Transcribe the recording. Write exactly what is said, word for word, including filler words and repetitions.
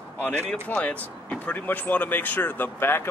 On any appliance, you pretty much want to make sure the back